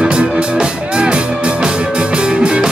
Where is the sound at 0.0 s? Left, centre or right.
Right.